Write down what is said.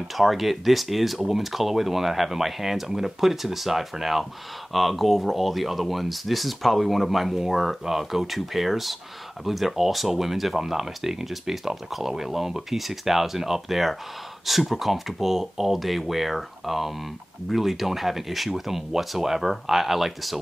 Target. This is a women's colorway, the one that I have in my hands. I'm gonna put it to the side for now, go over all the other ones. This is probably one of my more go-to pairs. I believe they're also women's, if I'm not mistaken, just based off the colorway alone. But P6000 up there, super comfortable, all day wear. Really don't have an issue with them whatsoever. I like the